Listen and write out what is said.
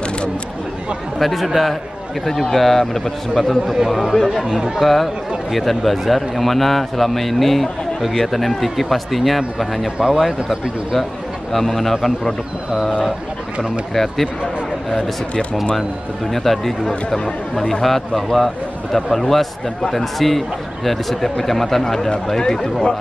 Gambut. Tadi sudah kita juga mendapat kesempatan untuk membuka kegiatan bazar yang mana selama ini kegiatan MTQ pastinya bukan hanya pawai tetapi juga mengenalkan produk ekonomi kreatif di setiap momen. Tentunya tadi juga kita melihat bahwa betapa luas dan potensi di setiap kecamatan ada, baik itu.